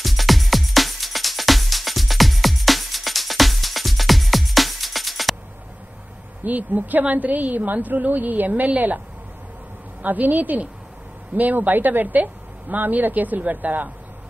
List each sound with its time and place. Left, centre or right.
0.0 s music: centre
6.4 s a woman's voice: right
10.0 s a woman's voice: right